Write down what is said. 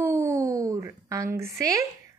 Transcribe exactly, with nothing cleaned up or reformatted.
अंग से।